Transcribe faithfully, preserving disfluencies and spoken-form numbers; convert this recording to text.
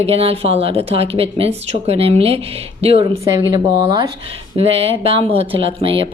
Genel fallarda takip etmeniz çok önemli diyorum sevgili boğalar. Ve ben bu hatırlatmayı